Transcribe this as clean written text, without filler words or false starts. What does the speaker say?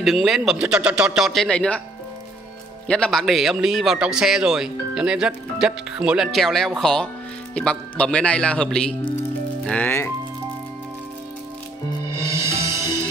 Đứng lên bấm cho trên này nữa. Nhất là bác để âm ly vào trong xe rồi, cho nên rất rất mỗi lần trèo leo khó thì bác bấm cái này là hợp lý. Đấy.